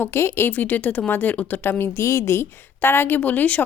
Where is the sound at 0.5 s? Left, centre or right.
Left.